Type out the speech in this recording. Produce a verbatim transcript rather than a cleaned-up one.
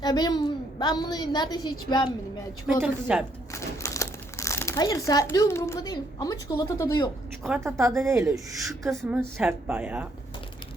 Ya benim ben bunu neredeyse hiç beğenmedim yani. Çikolata Bir tık tadı yok. sert. Hayır, sertliği umurumda değil ama çikolata tadı yok. Çikolata tadı değil. Şu kısmı sert bayağı.